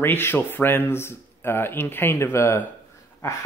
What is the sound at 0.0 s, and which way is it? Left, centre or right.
A man's voice, left.